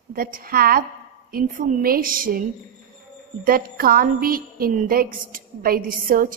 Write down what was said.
That have information that can't be indexed by the search.